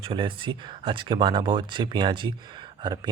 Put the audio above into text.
চলে এসেছি। আজকে বানাবো হচ্ছে পেঁয়াজি। আর।